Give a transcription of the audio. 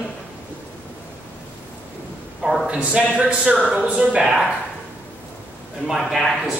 Our concentric circles are back, and my back is